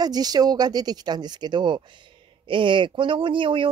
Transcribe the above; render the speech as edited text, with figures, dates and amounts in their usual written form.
事象が出てきたんですけど、この期に及